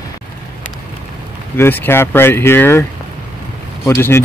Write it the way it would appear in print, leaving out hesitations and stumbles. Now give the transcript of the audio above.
This cap right here, we'll just need